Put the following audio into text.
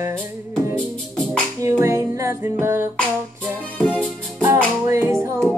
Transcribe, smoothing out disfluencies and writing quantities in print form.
You ain't nothing but a vulture, always hoping.